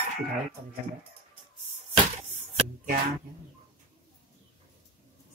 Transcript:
Nrhav ib qho zoo. Kab thiab.